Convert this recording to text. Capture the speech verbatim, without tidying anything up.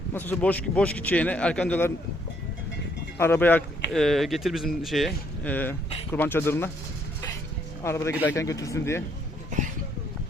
Nasıl olsa boş, boş gideceğine Erkan diyorlar arabaya e, getir bizim şeye e, kurban çadırına. Arabada giderken götürsün diye.